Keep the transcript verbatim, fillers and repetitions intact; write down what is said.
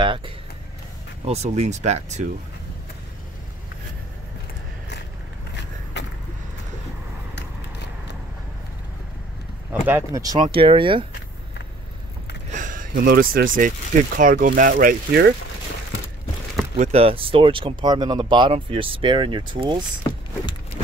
Back also leans back too. Now back in the trunk area, you'll notice there's a big cargo mat right here with a storage compartment on the bottom for your spare and your tools.